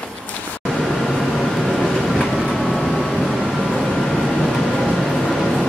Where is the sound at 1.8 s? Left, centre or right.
Centre.